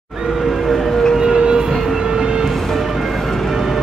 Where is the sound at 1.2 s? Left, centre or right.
Centre.